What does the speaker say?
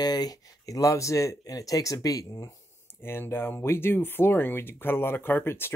He loves it, and it takes a beating. And we do flooring. We cut a lot of carpet.